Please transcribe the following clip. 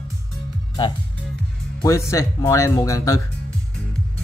Đây, QSC model 1400.